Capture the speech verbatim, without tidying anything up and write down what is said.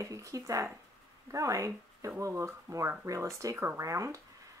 If you keep that going, it will look more realistic or round.